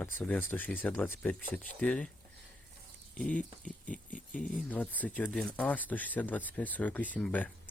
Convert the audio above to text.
21 160 25 54 і 21А 160 25 48 Б.